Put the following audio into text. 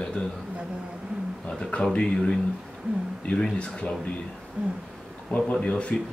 Bladder. Bladder. The cloudy urine. Urine is cloudy. What do you feed?